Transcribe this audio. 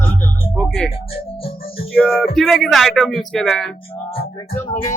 Okay, कितें कितें item use केले? मॅक्सिमम सगळे.